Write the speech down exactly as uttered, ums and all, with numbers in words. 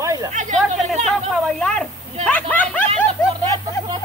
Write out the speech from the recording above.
Porque me saco a bailar. Yo ando bailando por rato, por